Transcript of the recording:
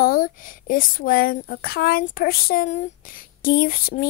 Is when a kind person gives me.